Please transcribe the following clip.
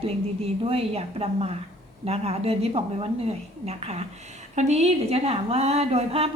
ตัวเองดีๆ ด้วยอย่าประมาทนะคะ เดือนนี้บอกเลยว่าเหนื่อยนะคะ คราวนี้เดี๋ยวจะถามว่าโดยภาพ